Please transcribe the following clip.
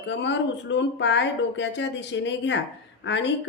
कमर उचलून पाय डोक्याच्या दिशेने घ्या आणि.